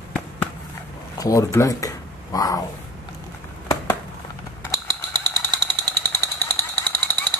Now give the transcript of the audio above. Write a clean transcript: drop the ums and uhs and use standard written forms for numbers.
Color black. Wow.